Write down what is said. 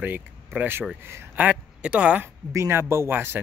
Brake pressure. At ito ha, binabawasan.